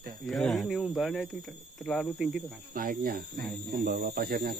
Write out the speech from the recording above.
Ya ini umbalnya itu terlalu tinggi tuh, Mas. Naiknya, membawa pasirnya.